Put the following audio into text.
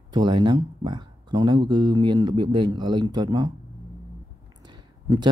ចូលហើយហ្នឹងបាទក្នុងហ្នឹងគឺមានរបៀបលេងឥឡូវចុចមក។